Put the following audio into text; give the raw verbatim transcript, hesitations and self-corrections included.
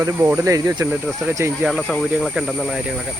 ഒരു ബോർഡിൽ എഴുതി വെച്ചിട്ടുണ്ട് ഡ്രസ്സൊക്കെ ചേഞ്ച് ചെയ്യാനുള്ള സൗകര്യങ്ങളൊക്കെ ഉണ്ടെന്നുള്ള കാര്യങ്ങളൊക്കെ.